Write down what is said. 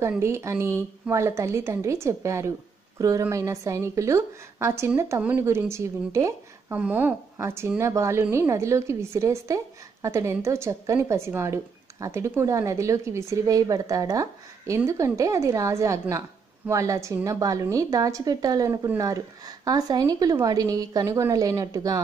కండి అని వాళ్ళ తల్లి తండ్రి చెప్పారు. క్రూరమైన సైనికులు ఆ చిన్న తమ్ముని గురించి వింటే, అమ్మో, ఆ చిన్న బాలుని నదిలోకి విసిరేస్తే అతడెంతో చక్కని పసివాడు, అతడు కూడా నదిలోకి విసిరివేయబడతాడా? ఎందుకంటే అది రాజాజ్ఞ. వాళ్ళ చిన్న బాలుని దాచిపెట్టాలనుకున్నారు. ఆ సైనికులు వాడిని కనుగొనలేనట్టుగా.